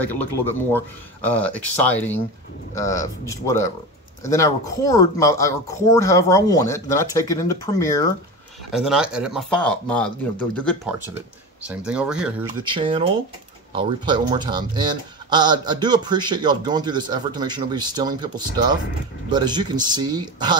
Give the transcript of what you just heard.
Make it look a little bit more exciting, just whatever. And then I record however I want it. Then I take it into Premiere, and then I edit my file, the good parts of it. Same thing over here. Here's the channel. I'll replay it one more time. And I do appreciate y'all going through this effort to make sure nobody's stealing people's stuff. But as you can see, I